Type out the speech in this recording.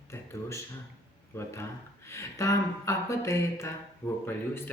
Де душа, вода, там Афродита в пелюстках.